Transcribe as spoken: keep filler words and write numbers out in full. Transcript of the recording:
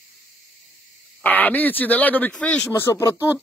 Amici del Lago Big Fish, ma soprattutto